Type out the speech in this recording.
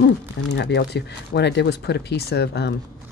I may not be able to. What I did was put a piece of